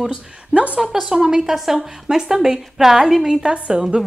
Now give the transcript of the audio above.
Não só para sua amamentação, mas também para a alimentação do